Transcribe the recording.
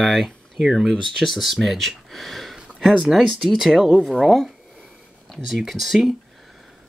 Here moves just a smidge. Has nice detail overall, as you can see.